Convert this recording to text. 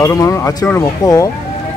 그러면 아침을 먹고.